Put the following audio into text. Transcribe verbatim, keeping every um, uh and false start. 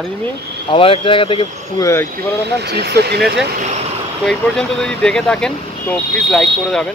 নিয়ে আবার একটা জায়গা থেকে কী বলে না চিপসও কিনেছে। তো এই পর্যন্ত যদি দেখে থাকেন তো প্লিজ লাইক করে যাবেন।